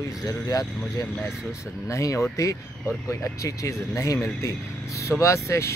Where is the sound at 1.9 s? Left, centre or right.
Left.